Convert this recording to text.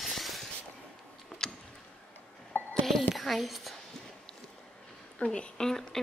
Hey guys. Okay, I